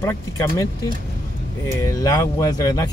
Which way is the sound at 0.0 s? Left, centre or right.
Centre.